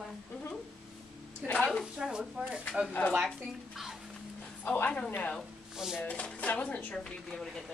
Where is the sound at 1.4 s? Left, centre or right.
Centre.